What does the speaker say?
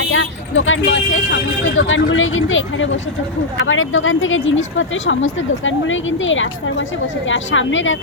যা দোকান বসে সমস্ত দোকানগুলোই কিন্তু এখানে বসেছে। খুব খাবারের দোকান থেকে জিনিসপত্রের সমস্ত দোকানগুলোই কিন্তু এই রাস্তার পাশে বসেছে। আর সামনে দেখো।